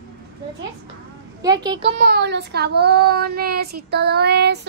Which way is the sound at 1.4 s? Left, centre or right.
Centre.